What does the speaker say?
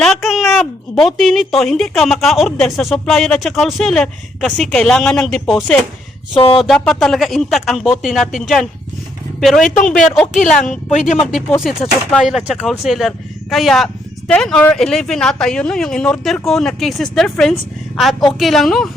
Kang bote nito, hindi ka maka-order sa supplier at saka wholesaler kasi kailangan ng deposit. So, dapat talaga intact ang bote natin dyan. Pero itong beer, okay lang, pwede mag-deposit sa supplier at saka wholesaler. Kaya, 10 or 11 ata yun, no, yung in-order ko na cases their friends at okay lang, no.